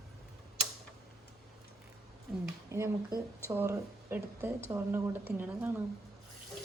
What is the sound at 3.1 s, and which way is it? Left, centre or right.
Speech, centre.